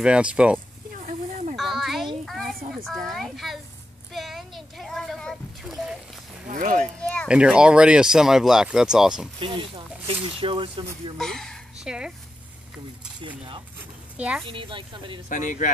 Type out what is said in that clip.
Advanced belt. You know, I went out on my run today and I saw this dad. I have been in Taekwondo for 2 years. Really? Yeah. And you're already a semi-black. That's awesome. Can you show us some of your moves? Sure. Can we see them now? Yeah. Do you need like somebody to Plenty of